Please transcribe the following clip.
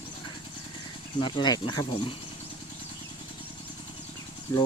นัดแรกนะครับผม